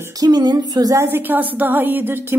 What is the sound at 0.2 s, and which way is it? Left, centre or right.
Female singing, right.